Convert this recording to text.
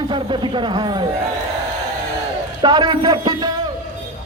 বিচারপতি করা হয়। তারই প্রেক্ষিতে।